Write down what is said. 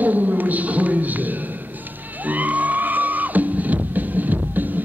Was crazy.